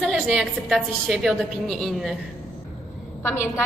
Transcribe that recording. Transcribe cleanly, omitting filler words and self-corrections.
Uzależniaj akceptacji siebie od opinii innych. Pamiętaj,